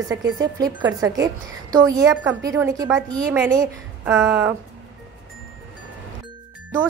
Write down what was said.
सके, इसे फ्लिप कर सके। तो ये अब कंप्लीट होने के बाद ये मैंने दो